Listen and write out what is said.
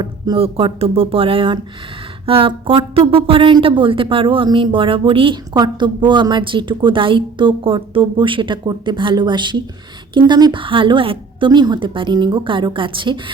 কর্তব্যপরায়ণ। কর্তব্যপরায়ণটা বলতে পারো, আমি বরাবরই কর্তব্য, আমার যেটুকু দায়িত্ব কর্তব্য সেটা করতে ভালোবাসি, কিন্তু আমি ভালো একদমই হতে পারিনি গো কারো কাছে।